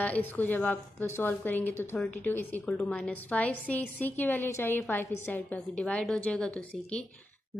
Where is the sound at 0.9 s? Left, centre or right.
Left.